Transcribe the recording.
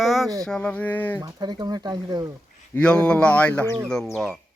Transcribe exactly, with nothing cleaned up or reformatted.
শালা রে। মাথাটা কেমন টানছে দেখো। ইয়াল্লাহ, লা ইলাহা ইল্লাল্লাহ।